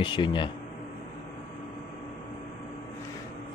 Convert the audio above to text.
Issue niya.